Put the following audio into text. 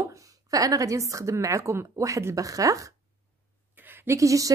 فأنا غادي نستخدم معكم واحد البخاخ اللي كيجي.